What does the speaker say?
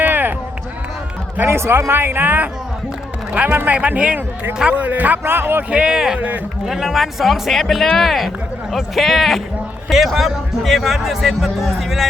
ครั้งที่สองมาอีกนะ รางวัลใหม่บันเฮงครับครับเนาะโอเค เงินรางวัล200,000ไปเลย โอเค เจพัมเจพัมจะเซ็นประตูสีวิไล